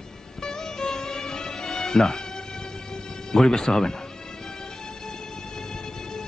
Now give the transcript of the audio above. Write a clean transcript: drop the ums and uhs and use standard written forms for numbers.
না, ঘড়ি ব্যস্ত হবে না।